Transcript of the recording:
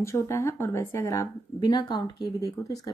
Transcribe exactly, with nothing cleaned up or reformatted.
छोटा है, और वैसे अगर आप बिना काउंट किए भी देखो तो इसका।